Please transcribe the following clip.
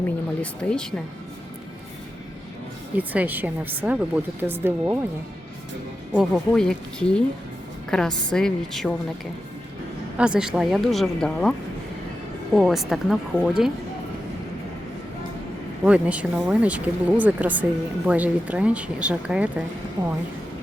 Мінімалістичне. І це ще не все, ви будете здивовані. Ого, які красиві човники. А зайшла я дуже вдало. Ось так на вході. Видно, що новиночки, блузи красиві, бежеві тренчі, жакети. Ой.